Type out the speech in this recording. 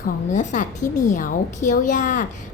ของเนื้อสัตว์ที่เหนียวเคี้ยวยาก